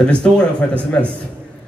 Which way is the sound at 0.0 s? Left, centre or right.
Centre.